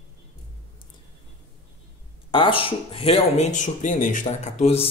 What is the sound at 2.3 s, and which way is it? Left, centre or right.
Speech, centre.